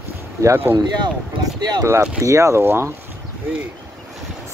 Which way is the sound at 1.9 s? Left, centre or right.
Right.